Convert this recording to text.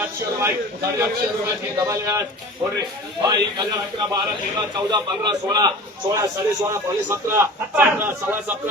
800 रुपये, 850 रुपये, डबल 8. बोल रे. हा, 1011, 12, 13, 14, 15, 16, 16, 16.5, 6.75, 17, 17, 17.25.